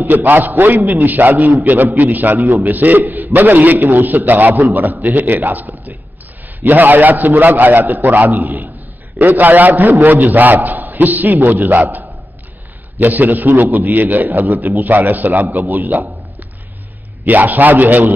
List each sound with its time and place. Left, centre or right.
0.0 s a man's voice: right
15.7 s a sound: right
17.2 s a man's voice: right